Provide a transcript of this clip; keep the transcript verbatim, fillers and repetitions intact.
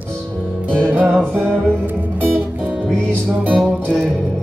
Been a very reasonable day.